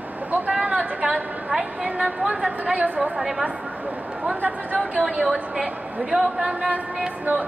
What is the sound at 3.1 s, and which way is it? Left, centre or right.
Speech, centre.